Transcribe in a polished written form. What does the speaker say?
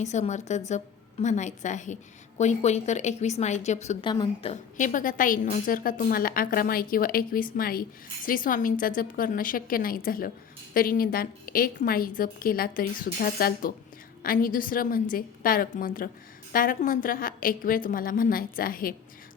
समर्थ जप म्हणायचं आहे. कोणी कोणी तर 21 माळी जपसुद्धा म्हणतं. हे बघा ताईंनो, जर का तुम्हाला 11 माळी किंवा 21 माळी श्री स्वामींचा जप करणं शक्य नाही झालं तरी निदान एक माळी जप केला तरीसुद्धा चालतो. आणि दुसरं म्हणजे तारक मंत्र. तारक मंत्र हा एक वेळ तुम्हाला म्हणायचा आहे.